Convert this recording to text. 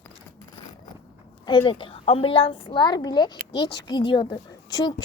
Evet, ambulanslar bile geç gidiyordu. Çünkü.